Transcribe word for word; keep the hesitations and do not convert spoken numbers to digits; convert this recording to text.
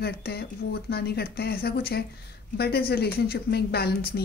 करते हैं, वो उतना नहीं करते हैं, ऐसा कुछ है। बट इस रिलेशनशिप में एक बैलेंस नहीं।